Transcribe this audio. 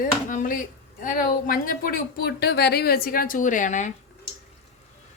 നമ്മൾ മഞ്ഞപ്പൊടി ഉപ്പ് ഇട്ട് വിരവി വെച്ചിരിക്കണ ചൂരയാണേ.